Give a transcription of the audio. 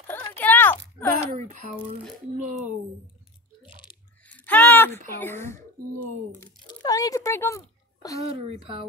Get out! Battery power low. Battery power low. I need to bring them. Battery power.